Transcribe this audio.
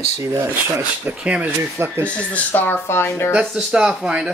See that? The camera's reflecting. This is the Starfinder. That's the Starfinder.